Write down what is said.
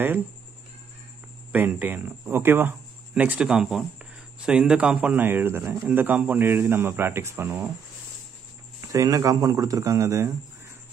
Pentane. ஓகேவா? Next compound. So இந்த compound நான் எழுதுகிறேன். இந்த காம்பவுண்ட் எழுதி நம்ம ப்ராக்டிஸ் பண்ணுவோம். ஸோ என்ன காம்பவுண்ட் கொடுத்துருக்காங்க அது?